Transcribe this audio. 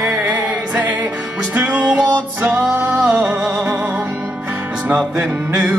We still want some. It's nothing new.